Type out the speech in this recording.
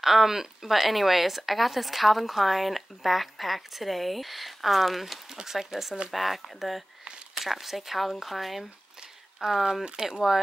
But anyways, I got this Calvin Klein backpack today. Looks like this in the back. The straps say Calvin Klein. It